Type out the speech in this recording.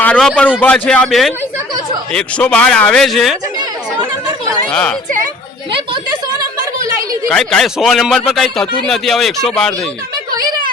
મારવા પર ઊભા છે આ બેન. જોઈ શકો છો. 112 આવે છે. મેં 100 નંબર બોલાવી લીધી છે. મેં પોતે 100 નંબર બોલાવી લીધી. કઈ કઈ 100 નંબર પર કઈ થતું જ નથી. હવે 112 થઈ ગયું. તમે કહી રહ્યા.